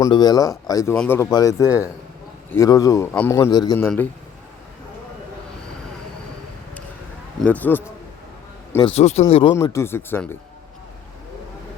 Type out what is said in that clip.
11,500 రూపాయలు అయితే ఈరోజు అమ్మకం జరిగిందండి. మీరు చూస్తుంది రోమి 26 అండి.